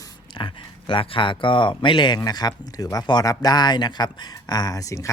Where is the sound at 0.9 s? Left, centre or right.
Left.